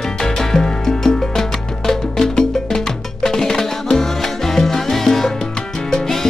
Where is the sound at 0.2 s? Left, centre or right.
Centre.